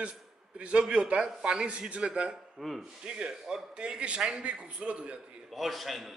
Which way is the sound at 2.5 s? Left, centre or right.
Centre.